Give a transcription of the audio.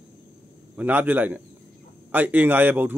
မနာပစ်လိုက်နဲ့။အဲ့အင်္ဂါရဲ့ဗုဒ္ဓ။